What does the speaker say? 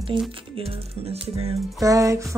I think, yeah, from Instagram. Bag